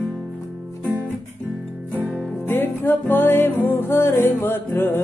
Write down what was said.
देख्न पाए मुहारै मात्र।